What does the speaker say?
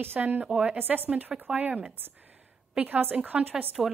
Or assessment requirements, because in contrast to a